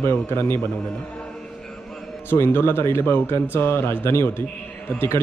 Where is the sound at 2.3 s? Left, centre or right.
Left.